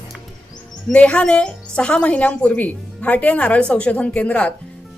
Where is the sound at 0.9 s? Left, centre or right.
Centre.